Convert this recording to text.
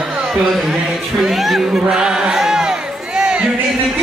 'Cause he ain't treat you right. You need to